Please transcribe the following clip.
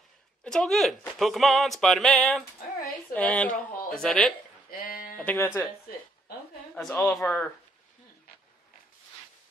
It's all good. Pokemon, Spider-Man. All right, so that's our haul. Is that it? And I think that's it. That's it. Okay. That's all of our.